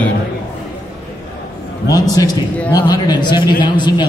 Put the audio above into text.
160, $170,000.